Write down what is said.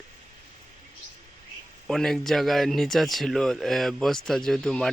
অনেক জায়গায় নিচা ছিল, বস্তা যেহেতু।